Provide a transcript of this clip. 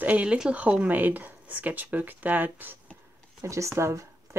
A little homemade sketchbook that I just love.